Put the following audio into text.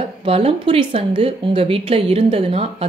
வலம்புரி சங்கு உங்கள் வீட்டில் இருந்ததுன்னா.